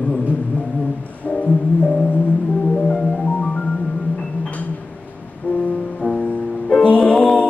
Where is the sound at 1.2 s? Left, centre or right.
Left.